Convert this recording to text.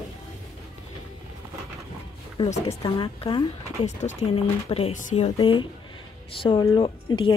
Los que están acá, estos tienen un precio de solo 10.